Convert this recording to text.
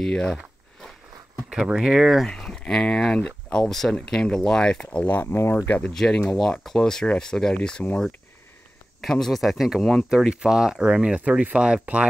The cover here, and all of a sudden it came to life a lot more. Got the jetting a lot closer. I've still got to do some work. Comes with, I think, a 135, or I mean a 35 pi.